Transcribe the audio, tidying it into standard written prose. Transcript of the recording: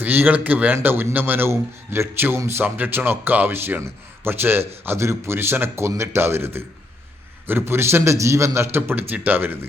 സ്ത്രീകൾക്ക് വേണ്ട ഉന്നമനവും ലക്ഷ്യവും സംരക്ഷണമൊക്കെ ആവശ്യമാണ്. പക്ഷേ അതൊരു പുരുഷനെ കൊന്നിട്ടാവരുത്, ഒരു പുരുഷന്റെ ജീവൻ നഷ്ടപ്പെടുത്തിയിട്ടാവരുത്.